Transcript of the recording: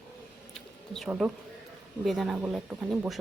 তো চলো বেদানাগুলো একটুখানি বসে।